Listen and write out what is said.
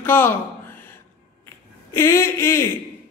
का ए।